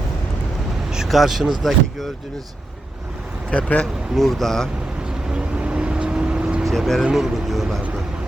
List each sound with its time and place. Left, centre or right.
1.0 s speech: centre
3.5 s speech: left
4.1 s speech: centre
5.3 s vehicle: right
6.6 s speech: centre
7.0 s speech: centre